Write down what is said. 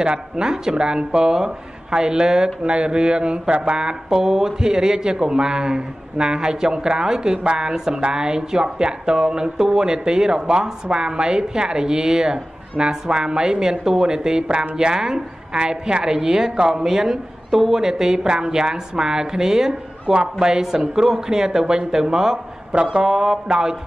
រិទ្ធណាចម្រើនពរ ហើយលើកនៅរឿងព្រះបាទពោធិរាជកុមារណា ហើយចុងក្រោយគឺបានសម្ដែងជាប់តាក់ទងនឹងតួនាទីរបស់ស្វាមីភរិយាណា។ ស្វាមីមានតួនាទី5យ៉ាង ឯភរិយាក៏មានតួនាទី5យ៉ាងស្មើគ្នា គប្បីសង្គ្រោះគ្នាទៅវិញទៅមក ប្រកបដោយ